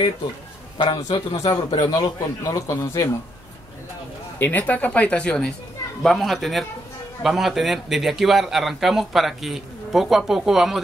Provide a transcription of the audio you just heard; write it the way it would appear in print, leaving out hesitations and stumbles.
Para nosotros no afro, pero no los conocemos. En estas capacitaciones vamos a tener, desde aquí arrancamos para que poco a poco vamos.